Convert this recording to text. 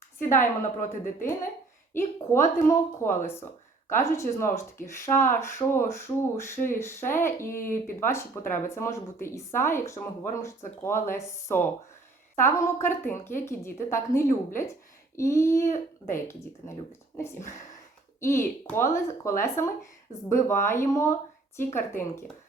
Сідаємо напроти дитини і котимо колесо, кажучи знову ж таки ша, шо, шу, ши, ше і під ваші потреби. Це може бути і са, якщо ми говоримо, що це колесо. Ставимо картинки, які діти так не люблять, і деякі діти не люблять, не всі. І колесами збиваємо ці картинки.